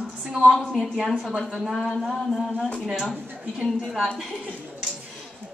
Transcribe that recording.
Sing along with me at the end for like the na na na na, you know, you can do that.